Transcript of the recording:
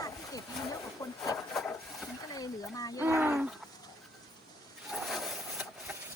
ที่เก็บมันเยอะกว่าคนเก็บ มันก็เลยเหลือมาเยอะ